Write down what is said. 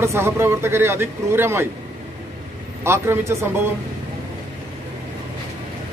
സഹപ്രവർത്തകരെ അതിക്രൂരമായി ആക്രമിച്ച സംഭവം.